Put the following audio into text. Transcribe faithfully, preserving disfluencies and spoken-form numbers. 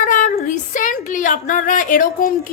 Recently আপনারা এরকম।